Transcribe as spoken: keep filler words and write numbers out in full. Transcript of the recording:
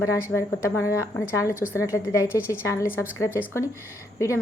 కుంభరాశి వారి కొత్త మన మన ఛానల్ చూస్తున్నట్లయితే దయచేసి ఛానల్ని సబ్స్క్రైబ్ చేసుకొని వీడియో.